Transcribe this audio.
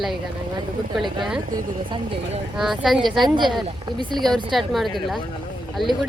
ಈಗ ನಂಗೆ ಅದು ಕುತ್ಕೊಳ್ಳಿಕ್ಕೆ. ಸಂಜೆ. ಸಂಜೆ ಸಂಜೆ ಈ ಬಿಸಿಲಿಗೆ ಅವರು ಸ್ಟಾರ್ಟ್ ಮಾಡೋದಿಲ್ಲ ಅಲ್ಲಿ ಕೂಡ.